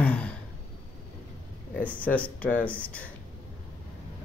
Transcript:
SS Trust.